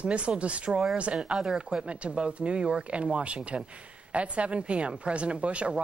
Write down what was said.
Missile destroyers and other equipment to both New York and Washington. At 7 p.m., President Bush arrived.